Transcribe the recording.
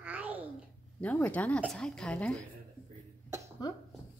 No, we're done outside, Kyler. Huh?